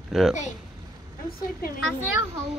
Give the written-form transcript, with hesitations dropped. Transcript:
Yeah. Hey, I'm sleeping in I see a hole.